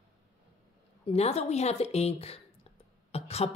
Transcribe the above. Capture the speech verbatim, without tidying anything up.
Now that we have the ink, a couple